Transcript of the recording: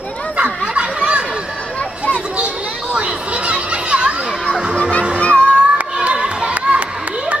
さあ、引き続き応援するでありますよ。いいよ。